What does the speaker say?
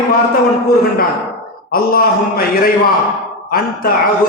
பார்த்து அவன் கூறுகின்றான், அல்லாஹும்ம இறைவா, அன்த.